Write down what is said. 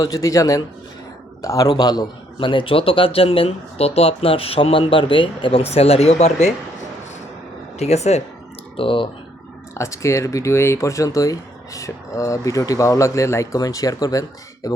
যদি জানেন আরও ভালো। মানে যত কাজ জানবেন তত আপনার সম্মান বাড়বে এবং স্যালারিও বাড়বে, ঠিক আছে? তো আজকের ভিডিও এই পর্যন্তই। ভিডিওটি ভালো লাগলে like, comment, share করবেন এবং।